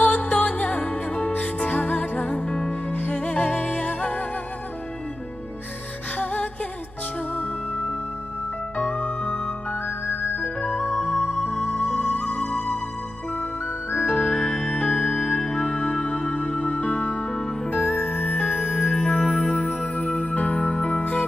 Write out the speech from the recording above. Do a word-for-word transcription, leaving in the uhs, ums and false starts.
어떠냐며 사랑해야 하겠죠.